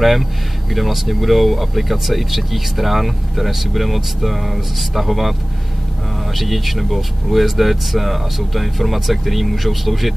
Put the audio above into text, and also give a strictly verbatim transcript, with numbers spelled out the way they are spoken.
Kde vlastně budou aplikace i třetích stran, které si bude moct stahovat řidič nebo spolujezdec, a jsou to informace, které můžou sloužit.